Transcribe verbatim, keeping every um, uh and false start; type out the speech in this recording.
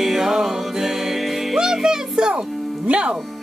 All day. Love that song. No.